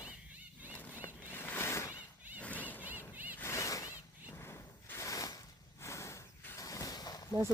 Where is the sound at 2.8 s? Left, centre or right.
Right.